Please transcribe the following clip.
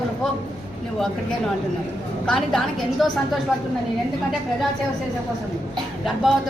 పో, నువ్వు అక్కడికేను అంటున్నారు. కానీ దానికి ఎంతో సంతోషపడుతున్నాను నేను. ఎందుకంటే ప్రజాసేవ చేసే కోసం గర్భవతులు.